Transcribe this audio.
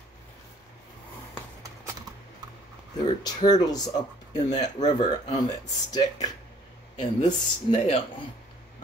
There were turtles up in that river on that stick. And this snail.